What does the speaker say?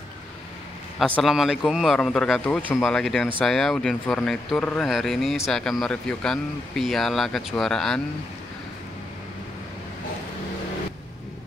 Assalamualaikum warahmatullahi wabarakatuh. Jumpa lagi dengan saya Udin Furnitur. Hari ini saya akan mereviewkan Piala kejuaraan.